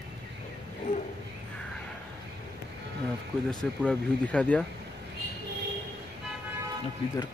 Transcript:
मैं आपको इधर से पूरा व्यू दिखा दिया। अब इधर।